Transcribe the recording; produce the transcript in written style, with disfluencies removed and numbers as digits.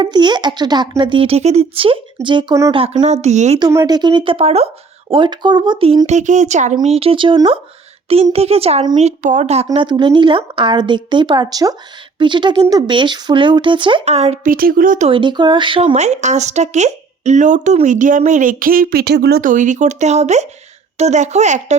দিয়ে একটা ঢাকনা দিয়ে ঢেকে দিচ্ছি। যে কোনো ঢাকনা দিয়েই তোমরা ঢেকে নিতে পারো। ওয়েট করব 3 থেকে 4 মিনিটের জন্য। 3 থেকে 4 মিনিট পর ঢাকনা তুলে নিলাম। আর দেখতেই পারছো পিঠেটা কিন্তু বেশ ফুলে উঠেছে। আর পিঠেগুলো তৈরি করার সময় আঁচটাকে লো টু মিডিয়ামে রেখেই পিঠেগুলো তৈরি করতে হবে। তো দেখো একটা।